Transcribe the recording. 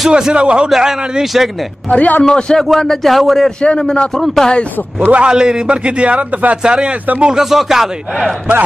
Suga sida wax u dhaceen aan idiin sheegne. Aryaa noo sheeg, waana jaha wareersheena minaad runta hayso. War waxaa la yidhi markii diyaaradda faadsaaran Istanbuul ka soo kacday.